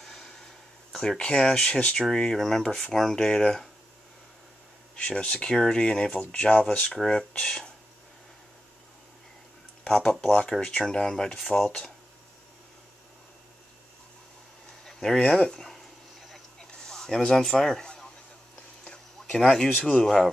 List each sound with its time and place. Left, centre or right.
0.0 s a sound: centre
1.1 s speech: centre
4.9 s speech: centre
7.1 s speech: centre
9.8 s speech: centre
10.5 s speech: centre
14.9 s speech: centre
15.6 s a sound: centre
19.3 s speech: centre